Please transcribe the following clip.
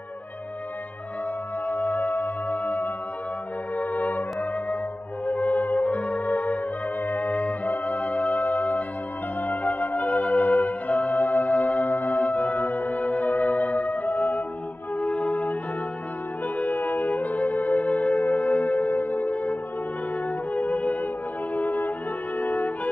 (no speech)